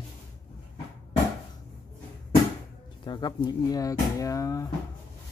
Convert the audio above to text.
Chúng ta gấp những cái.